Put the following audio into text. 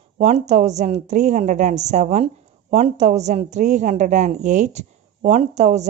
1307, 1308, 1000.